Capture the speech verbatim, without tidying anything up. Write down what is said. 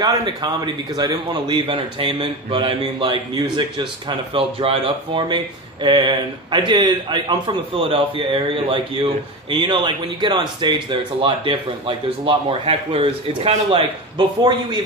Got into comedy because I didn't want to leave entertainment, but I mean, like, music just kind of felt dried up for me. And I did, I, I'm from the Philadelphia area, Yeah, like you, yeah. and you know, like, when you get on stage there, it's a lot different. Like, there's a lot more hecklers. It's kind of like, before you even